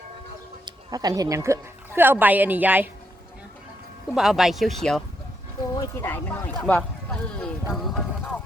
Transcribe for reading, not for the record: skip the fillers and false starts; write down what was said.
ถ้ากันเห็นอย่างคือเอาใบอันนี้ยาย คือบ่เอาใบเขียว โอ้ยที่ไหนมันหน่อย ๆบ่ เออ